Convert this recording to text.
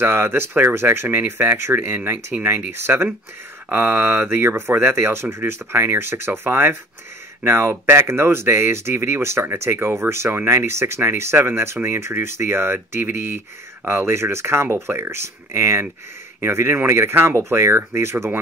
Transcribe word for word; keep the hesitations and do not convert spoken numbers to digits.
Uh, this player was actually manufactured in nineteen ninety-seven. Uh, the year before that, they also introduced the Pioneer six oh five. Now, back in those days, D V D was starting to take over, so in ninety-six ninety-seven, that's when they introduced the uh, D V D uh, Laserdisc combo players. And, you know, if you didn't want to get a combo player, these were the ones